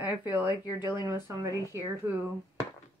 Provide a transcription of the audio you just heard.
I feel like you're dealing with somebody here who